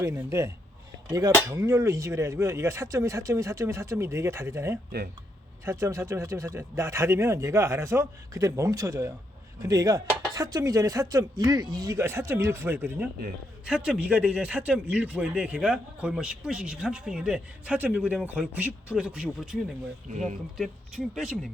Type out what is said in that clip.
있는데 얘가 병렬로 인식을 해가지고요. 얘가 4.2, 4.2, 4.2, 4.2 4개 다 되잖아요. 예. 4.4, 4.4, 4.2 다 되면 얘가 알아서 그대로 멈춰져요. 근데 얘가 4.2 전에 4.12가 4.19가 있거든요. 예. 4.2가 되기 전에 4.19가 있는데 걔가 거의 뭐 10분씩 20분, 30분인데 4.19 되면 거의 90%에서 95% 충전된 거예요. 그냥 그때 충전 빼시면 됩니다.